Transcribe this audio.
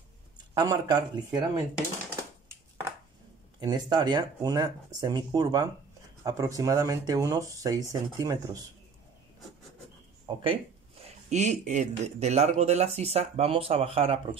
A marcar ligeramente en esta área una semicurva aproximadamente unos 6 centímetros. ¿Ok? Y de largo de la sisa vamos a bajar aproximadamente.